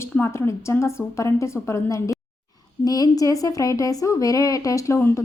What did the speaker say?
మాత్రం నిజంగా సూపర్ అంటే సూపర్ ఉందండి. నేను చేసే ఫ్రైడ్ రైస్ వేరే టేస్ట్లో ఉంటుంది.